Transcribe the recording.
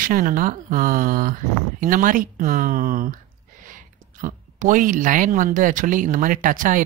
விஷயம் என்னென்னா, இந்த மாதிரி போய் லைன் வந்து ஆக்சுவலி இந்த மாதிரி டச் ஆகி.